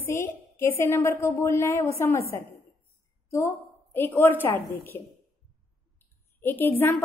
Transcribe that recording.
से कैसे नंबर को बोलना है वो समझ सकेंगे। तो एक और चार्ट देखिए, एक एग्जाम्पल।